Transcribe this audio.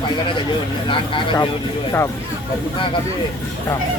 ไปก็น่าจะเยอะกว่านี้ร้านค้าก็เยอะกว่านี้ด้วย ครับ ขอบคุณมากครับพี่ ครับ